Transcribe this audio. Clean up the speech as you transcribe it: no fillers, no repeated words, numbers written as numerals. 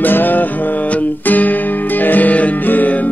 And in.